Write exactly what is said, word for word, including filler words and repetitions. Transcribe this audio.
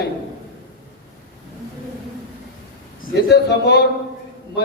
येथे समोर.